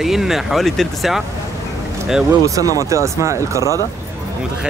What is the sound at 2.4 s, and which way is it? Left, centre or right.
Speech, right.